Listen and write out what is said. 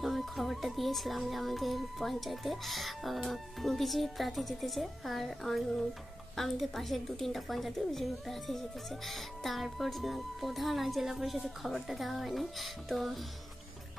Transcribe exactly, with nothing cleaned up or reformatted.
আমি খবরটা দিয়েছিলাম যে আমাদের পঞ্চায়েতে বিজেপি প্রার্থী জিতেছে, আর আমাদের পাশের দু তিনটা পঞ্চায়েতে বিজেপি প্রার্থী জিতেছে। তারপর প্রধান আর জেলা পরিষদের খবরটা দেওয়া হয়নি। তো।